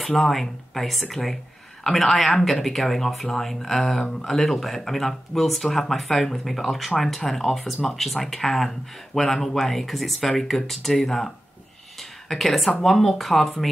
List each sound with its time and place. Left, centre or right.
0.0 s speech: centre
12.0 s a sound: centre
12.8 s speech: centre